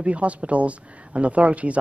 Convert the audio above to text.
Hospitals and authorities.